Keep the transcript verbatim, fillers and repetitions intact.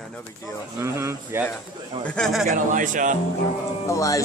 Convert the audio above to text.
No big deal. Mm-hmm. Yep. Yeah. We got Elijah. Elijah.